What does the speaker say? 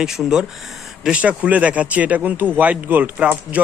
সুন্দর ড্রেসটা খুলে দেখাচ্ছি। এটা কিন্তু white gold craft.